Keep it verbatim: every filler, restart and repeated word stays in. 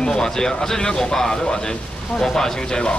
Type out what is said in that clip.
无偌济啊，啊，这要五百，要偌济？五百伤济无？